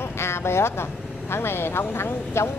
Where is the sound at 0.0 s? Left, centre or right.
Left.